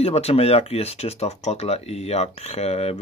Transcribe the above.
I zobaczymy, jak jest czysto w kotle i jak